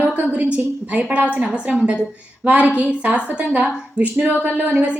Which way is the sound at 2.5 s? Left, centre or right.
Right.